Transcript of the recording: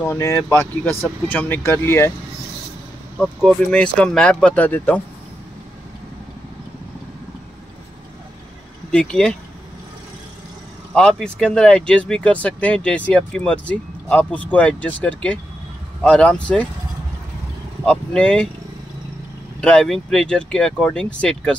On है, बाकी का सब कुछ हमने कर लिया है। आपको अभी मैं इसका मैप बता देता हूँ। देखिए आप इसके अंदर एडजस्ट भी कर सकते हैं, जैसी आपकी मर्ज़ी, आप उसको एडजस्ट करके आराम से अपने ड्राइविंग प्लेजर के अकॉर्डिंग सेट कर।